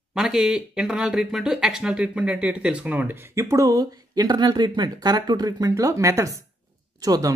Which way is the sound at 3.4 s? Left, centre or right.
Right.